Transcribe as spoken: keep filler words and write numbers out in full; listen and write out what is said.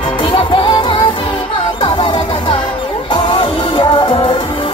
苦手な日も飛ばれた。栄養。